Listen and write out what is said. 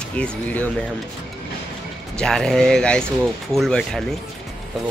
इस वीडियो में हम जा रहे हैं गाइस वो फूल बैठाने। तो वो।